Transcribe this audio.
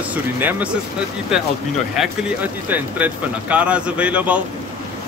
Surinamensis earth eater, albino heckelii earth eater, and threadfin acara is available.